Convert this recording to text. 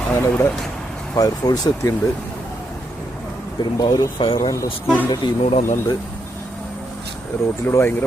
അങ്ങനെ ഇവിടെ ഫയർഫോഴ്സ് എത്തിയിട്ടുണ്ട്. പെരുമ്പാവൂർ ഫയർ ആൻഡ് റെസ്ക്യൂവിന്റെ ടീം ഇവിടെ വന്നിട്ടുണ്ട്. റോട്ടിലൂടെ ഭയങ്കര.